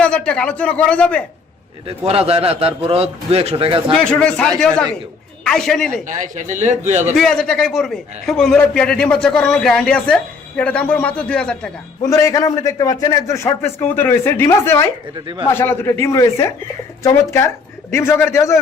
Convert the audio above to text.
হাজার টাকা। আলোচনা করা যাবে? এটা করা যায় না, তারপরও 200-100 টাকা। 200 টাকা ছাড় দেওয়া যাবে আইসা নিলে। আইসা নিলে 2000। 2000 টাকাই পড়বে। বন্ধুরা, পেয়ারটা ডিম বাচ্চা করানোর গ্যারান্টি আছে। পেয়ারটার দাম পড়বে মাত্র 2000 টাকা। বন্ধুরা, এখানে আপনি দেখতে পাচ্ছেন একজন শর্ট পিস কবুতর রয়েছে। ডিম আছে ভাই? এটা ডিম আছে। মাশাআল্লাহ, দুটো ডিম রয়েছে, চমৎকার। ডিম সহকারে দেওয়া যাবে।